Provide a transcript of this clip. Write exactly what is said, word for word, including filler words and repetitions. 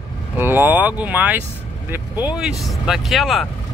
Logo mais depois daquela